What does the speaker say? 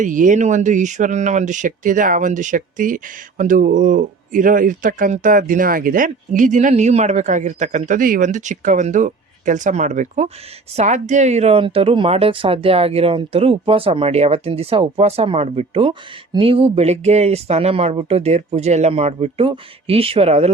ಏನು ಒಂದು ಈಶ್ವರನ ಒಂದು ಶಕ್ತಿ ಇದೆ, ಆ ಒಂದು ಶಕ್ತಿ ಒಂದು ಇರ್ತಕ್ಕಂಥ ದಿನ ಆಗಿದೆ. ಈ ದಿನ ನೀವು ಮಾಡಬೇಕಾಗಿರ್ತಕ್ಕಂಥದ್ದು ಈ ಒಂದು ಚಿಕ್ಕ ಒಂದು ಕೆಲಸ ಮಾಡಬೇಕು. ಸಾಧ್ಯ ಇರೋವಂಥವ್ರು, ಮಾಡೋಕ್ಕೆ ಸಾಧ್ಯ ಆಗಿರೋವಂಥವ್ರು ಉಪವಾಸ ಮಾಡಿ. ಅವತ್ತಿನ ದಿವಸ ಉಪವಾಸ ಮಾಡಿಬಿಟ್ಟು ನೀವು ಬೆಳಗ್ಗೆ ಸ್ನಾನ ಮಾಡಿಬಿಟ್ಟು ದೇವ್ರ ಪೂಜೆ ಎಲ್ಲ ಮಾಡಿಬಿಟ್ಟು ಈಶ್ವರ ಅದರಲ್ಲಿ.